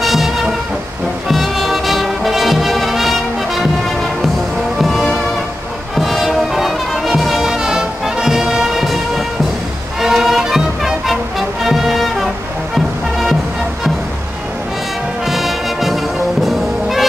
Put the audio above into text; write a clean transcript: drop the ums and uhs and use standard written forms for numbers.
(no speech)